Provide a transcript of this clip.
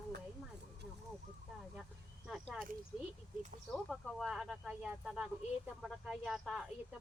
ไหลมาด้วยนะโมพุทธายะนะจาริสิอิติปิโสภควาอรกายาตรังเอตัมปรกายาตาเอต